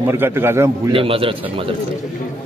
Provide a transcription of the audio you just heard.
उम्र का तकाजा भूल नहीं, माजरत सर, माजरत सर।